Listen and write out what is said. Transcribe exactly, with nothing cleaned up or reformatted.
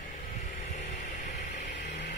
(no speech)